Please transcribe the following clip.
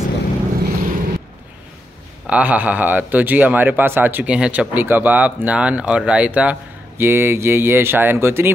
आहा हा हा। तो जी हमारे पास आ चुके हैं चपली कबाब, नान और रायता। ये शायन को इतनी।